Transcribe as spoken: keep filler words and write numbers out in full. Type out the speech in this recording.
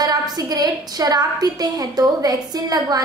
अगर आप सिगरेट, शराब पीते हैं तो वैक्सीन लगवाने।